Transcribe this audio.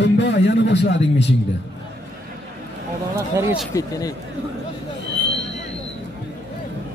Yana boshladingmi ishingni? Odamlar qayerga chiqib ketgan, ey?